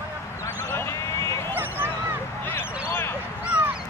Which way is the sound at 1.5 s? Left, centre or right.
Right.